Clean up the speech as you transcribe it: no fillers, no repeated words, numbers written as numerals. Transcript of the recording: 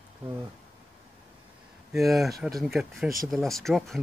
Yeah, I didn't get finished at the last drop.